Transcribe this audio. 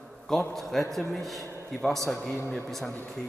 Gott, rette mich, die Wasser gehen mir bis an die Kehle.